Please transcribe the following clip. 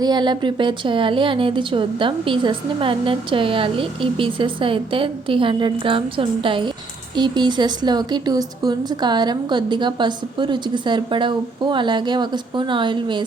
ఎలా ప్రిపేర్ చేయాలి అనేది చూద్దాం. పీసెస్ని మ్యారినేట్ చేయాలి. ఈ పీసెస్ అయితే 300 గ్రామ్స్ ఉంటాయి. ఈ పీసెస్లోకి 2 స్పూన్స్ కారం, కొద్దిగా పసుపు, రుచికి సరిపడా ఉప్పు, అలాగే 1 స్పూన్ ఆయిల్ వేసి.